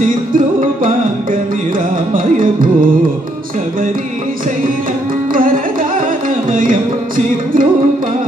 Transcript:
ചിദ്രൂപാംഗ Niramaya ഭോ ശബരീശൈലം വരദാനമയം ചിദ്രൂപാ.